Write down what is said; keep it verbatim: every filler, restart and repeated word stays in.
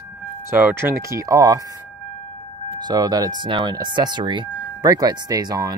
So turn the key off so that it's now in accessory. Brake light stays on.